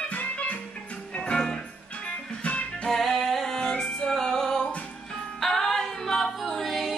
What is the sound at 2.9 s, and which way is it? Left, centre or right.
Music, centre.